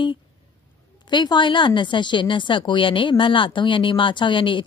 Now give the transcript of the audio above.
ဖေဖော်ဝါရီလ28၊ 29ရက်နေ့ မတ်လ3ရက်နေ့မှ6ရက်နေ့။